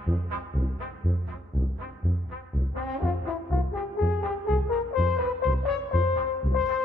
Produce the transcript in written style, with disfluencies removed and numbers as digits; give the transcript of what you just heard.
(no speech)